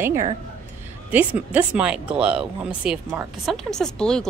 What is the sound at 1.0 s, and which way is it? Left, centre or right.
Speech, centre.